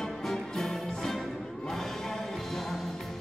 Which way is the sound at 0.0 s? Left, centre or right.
Centre.